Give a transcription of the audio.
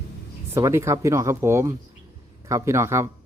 สวัสดีครับพี่น้องครับผม ครับพี่น้องครับ